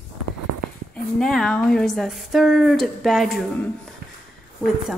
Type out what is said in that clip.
And now here is the third bedroom with some